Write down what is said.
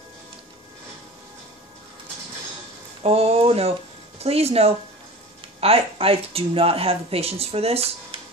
Oh no. Please no. I do not have the patience for this.